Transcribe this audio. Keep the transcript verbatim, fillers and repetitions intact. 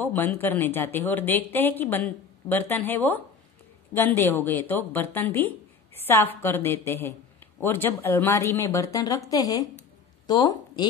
बंद करने जाते हैं और देखते हैं कि बर्तन है वो गंदे हो गए, तो बर्तन भी साफ कर देते हैं। और जब अलमारी में बर्तन रखते हैं तो।